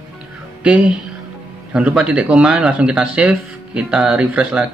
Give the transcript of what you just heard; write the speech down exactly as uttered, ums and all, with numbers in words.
Oke, jangan lupa titik koma, langsung kita save, kita refresh lagi.